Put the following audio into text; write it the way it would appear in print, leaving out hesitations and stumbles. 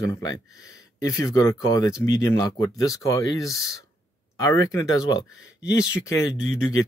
Going to complain. If you've got a car that's medium like what this car is, I reckon it does well. Yes, you do get